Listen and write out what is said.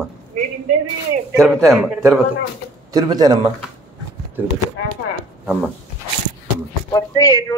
తిరుపతి అమ్మ, తిరుపతి, తిరుపతేనమ్మా, తిరుపతి అమ్మ. వస్తే.